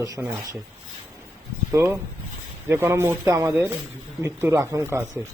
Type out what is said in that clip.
পরিদর্শনে আসে। তো যে কোনো মুহূর্তে আমাদের মৃত্যুর আশঙ্কা আছে।